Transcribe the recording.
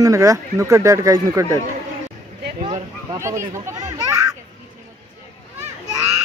Look at that guys, look at that. एक बार पापा को देखो।